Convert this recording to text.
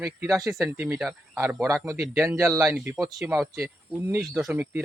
83 centimetre. আর বরাক নদীর danger line বিপদসীমা হচ্ছে 19.